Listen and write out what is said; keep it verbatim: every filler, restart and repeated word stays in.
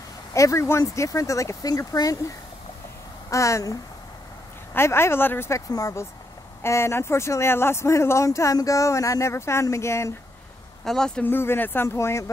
Everyone's different. They're like a fingerprint. Um, I have, I have a lot of respect for marbles. And unfortunately, I lost mine a long time ago and I never found them again. I lost them moving at some point, but.